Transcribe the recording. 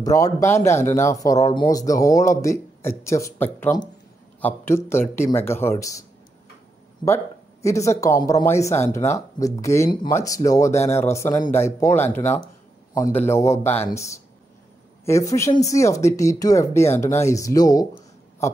Broadband antenna for almost the whole of the HF spectrum up to 30 MHz. But it is a compromise antenna with gain much lower than a resonant dipole antenna on the lower bands. Efficiency of the T2FD antenna is low up